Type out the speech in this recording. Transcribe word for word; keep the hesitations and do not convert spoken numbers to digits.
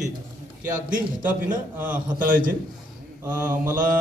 की अगदी हितापीनं हाताळायचे. मला.